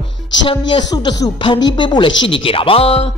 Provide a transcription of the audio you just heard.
ချန်ပီယံဆုတဆုဖန်တီးပေးဖို့လည်းရှိနေကြတာပါ။